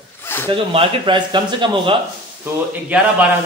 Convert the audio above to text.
इसका जो market price कम से कम होगा तो 11-12।